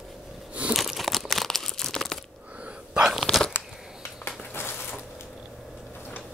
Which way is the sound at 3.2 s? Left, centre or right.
Centre.